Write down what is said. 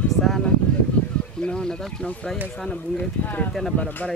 Sana. Unaona, sasa tunafurahia sana bunge yetu kutuletea na barabara.